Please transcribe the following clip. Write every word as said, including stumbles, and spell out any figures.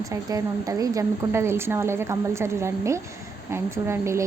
అయితే ఉంటుంది. జమ్మికుంట తెలిసిన వాళ్ళైతే కంపల్సరీ రండి. అండ్ చూడండి.